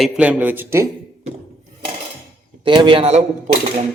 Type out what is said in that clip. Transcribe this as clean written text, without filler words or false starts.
High ஃப்ளேமில் வச்சுட்டு தேவையான அளவு உப்பு போட்டுக்கோங்க.